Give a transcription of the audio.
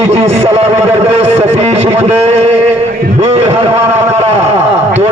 सलामी करते सतीश मुंडे, वीर हनुमान आखाडा.